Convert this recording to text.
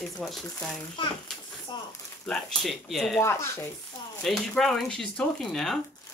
Is what she's saying. Black sheep, yeah. It's a white sheep. See, she's growing. She's talking now.